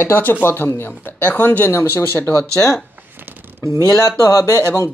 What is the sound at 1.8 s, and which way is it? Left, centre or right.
Speech, left.